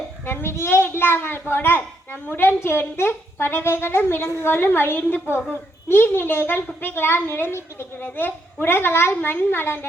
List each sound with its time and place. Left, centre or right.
0.3 s a child's voice: left